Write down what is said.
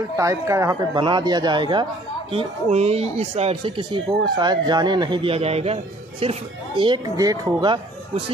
Type का यहाँ पे बना दिया जाएगा कि वहीं इस साइड से किसी को शायद जाने नहीं दिया जाएगा, सिर्फ एक गेट होगा, उसी।